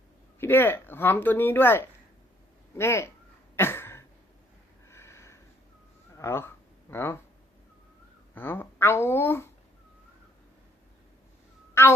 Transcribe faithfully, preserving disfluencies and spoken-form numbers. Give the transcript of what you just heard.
พี่เด้หอมตัวนี้ด้วย นี่ เอาเอา เอาเอา เอา